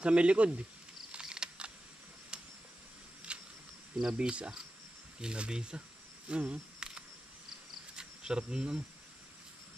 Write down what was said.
Sa may likod. Kinabisa. Kinabisa. Mm. Sarap nun ano.